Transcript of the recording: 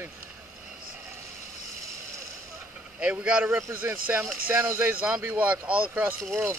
Hey, we got to represent San Jose Zombie Walk all across the world.